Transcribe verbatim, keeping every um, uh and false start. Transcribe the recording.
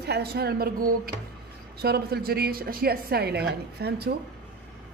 علشان المرقوق، شوربة الجريش، الأشياء السايلة يعني، فهمتوا؟